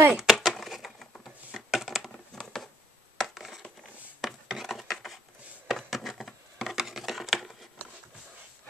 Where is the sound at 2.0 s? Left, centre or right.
Centre.